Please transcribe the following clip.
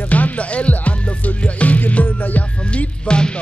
Renter. Alle andre følger ikke med, når jeg fra mit vandrer.